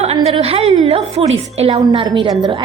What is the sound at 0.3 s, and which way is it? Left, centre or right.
A woman's voice, right.